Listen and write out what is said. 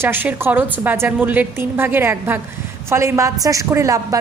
চাষের খরচ বাজার মূল্যের 3 ভাগের 1 ভাগ। ফলে এই মাছ চাষ করে লাভবান।